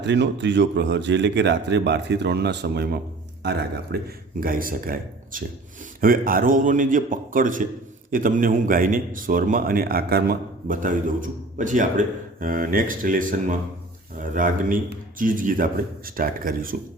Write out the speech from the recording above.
રાત્રિનો ત્રીજો પ્રહર છે, એટલે કે રાત્રે 12થી 3ના સમયમાં આ રાગ આપણે ગાઈ શકાય છે. હવે આરોહ અવરોહની જે પકડ છે એ તમને હું ગાઈને સ્વરમાં અને આકારમાં બતાવી દઉં છું. પછી આપણે નેક્સ્ટ લેસનમાં રાગની ચીજ ગીત આપણે સ્ટાર્ટ કરીશું.